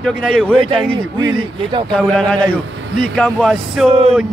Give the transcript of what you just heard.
Toki na ye wetangini wili kabolanga na yo likambo ya soni.